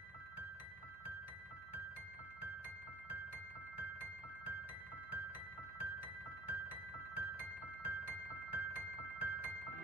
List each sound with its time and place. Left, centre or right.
3.7 s music: right
5.8 s music: right